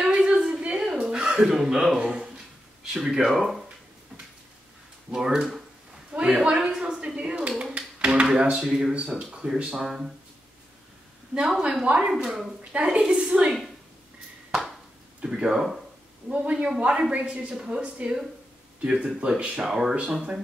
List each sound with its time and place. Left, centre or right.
0.0 s a sound: centre
1.2 s speech: centre
5.1 s speech: centre
6.1 s a woman's voice: right
7.7 s a sound: right
9.0 s speech: centre
11.6 s a woman's voice: centre
12.1 s speech: centre
12.7 s a woman's voice: right
15.2 s a woman's voice: centre
19.6 s speech: centre